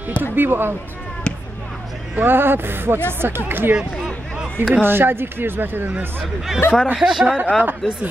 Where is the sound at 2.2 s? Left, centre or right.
Right.